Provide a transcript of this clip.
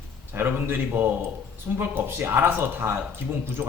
자, 여러분들이 뭐 손볼 거 없이 알아서 다 기본 구조가.